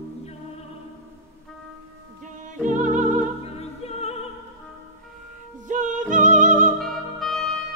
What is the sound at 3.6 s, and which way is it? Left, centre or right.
Opera, left.